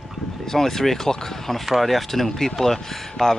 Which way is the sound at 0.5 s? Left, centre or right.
Centre.